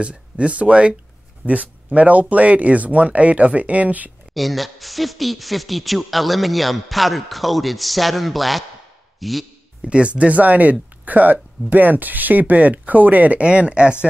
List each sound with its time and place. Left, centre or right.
0.0 s speech: right
4.3 s speech: centre
9.8 s speech: right